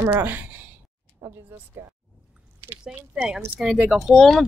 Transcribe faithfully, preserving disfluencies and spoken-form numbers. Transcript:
I'll do this guy. The same thing. I'm just gonna dig a hole in the